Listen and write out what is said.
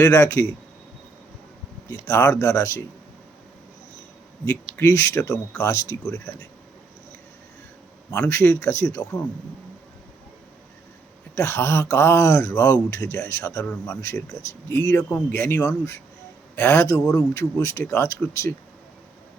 রাখে যে তার দ্বারা সে নিকৃষ্টতম কাজটি করে ফেলে। মানুষের কাছে তখন একটা হাহাকার রব উঠে যায় সাধারণ মানুষের কাছে, এইরকম জ্ঞানী মানুষ এত বড় উঁচু পোস্টে কাজ করছে।